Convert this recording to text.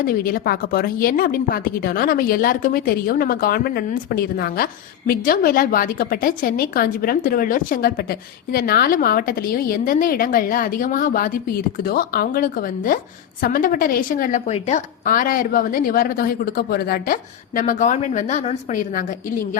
இந்த வீடியோல பார்க்க போறோம். என்ன அப்படின்னு பார்த்துக்கிட்டோம்னா, நம்ம எல்லாருக்குமே தெரியும், நம்ம கவர்மெண்ட் அனௌன்ஸ் பண்ணியிருந்தாங்க, மிக்ஜாம் புயலால் பாதிக்கப்பட்ட சென்னை, காஞ்சிபுரம், திருவள்ளூர், செங்கல்பட்டு இந்த 4 மாவட்டத்திலையும் எந்தெந்த இடங்கள்ல அதிகமாக பாதிப்பு இருக்குதோ அவங்களுக்கு வந்து சம்பந்தப்பட்ட ரேஷன் கடையில் போயிட்டு 6000 ரூபாய் வந்து நிவாரண தொகை கொடுக்க போறதாட்டு நம்ம கவர்மெண்ட் வந்து அனௌன்ஸ் பண்ணியிருந்தாங்க இல்லைங்களா?